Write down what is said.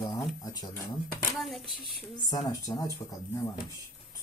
Açalım. Ben açayım şunu. Sen açacaksın, aç bakalım ne varmış.